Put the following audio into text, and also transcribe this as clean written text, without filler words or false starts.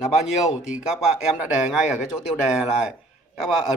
Là bao nhiêu thì các bạn em đã đề ngay ở cái chỗ tiêu đề này. Các bạn ấn.